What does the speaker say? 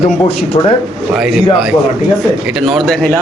একদম বসি ঠোঁটে জিরাফ গলা, ঠিক আছে? এটা নর দেখাইলাম।